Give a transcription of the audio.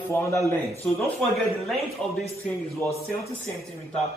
For another length. So don't forget the length of this thing is what, 70 centimeter.